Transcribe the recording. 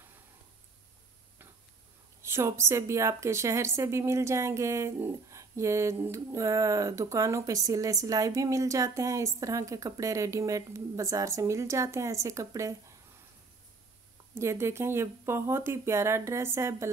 Shop से भी, आपके शहर से भी मिल जाएंगे। ये दुकानों पे सिले सिलाई भी मिल जाते हैं। इस तरह के कपड़े रेडीमेड बाज़ार से मिल जाते हैं ऐसे कपड़े। ये देखें, ये बहुत ही प्यारा ड्रेस है।